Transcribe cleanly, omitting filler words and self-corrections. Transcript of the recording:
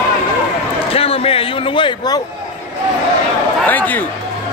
Cameraman, you in the way, bro. Thank you.